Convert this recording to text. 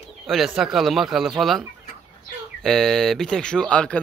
Öyle sakalı makalı falan. Bir tek şu arkada.